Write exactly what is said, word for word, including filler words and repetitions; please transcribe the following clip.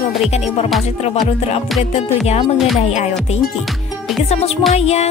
Memberikan informasi terbaru terupdate tentunya mengenai Ayu Ting Ting. Bagi semua semua yang